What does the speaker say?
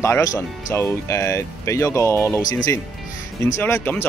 Direction 就俾咗個路線先，然之後咧咁就。